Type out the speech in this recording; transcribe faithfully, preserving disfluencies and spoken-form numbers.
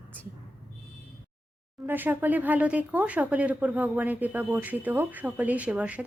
তোমরা সকলে ভালো থেকো, সকলের উপর ভগবানের কৃপা বর্ষিত হোক, সকলেই সেবার সাথে।